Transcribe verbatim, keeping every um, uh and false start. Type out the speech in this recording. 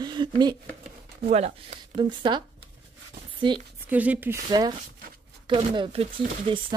Mais voilà. Donc ça, c'est ce que j'ai pu faire comme petit dessin.